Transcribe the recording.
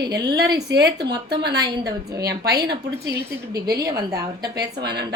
எல்லாரையும் சேர்த்து மொத்தமாக நான் இந்த என் பையனை பிடிச்சி இழுத்துட்டு இப்படி வெளியே வந்தேன். அவர்கிட்ட பேச வேணாண்டா.